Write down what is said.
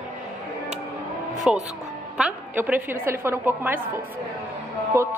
Fosco, tá? Eu prefiro se ele for um pouco mais fosco.